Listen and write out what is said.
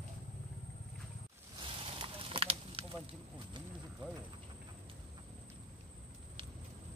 Pemancing-pemancing kuning di situ, ayo.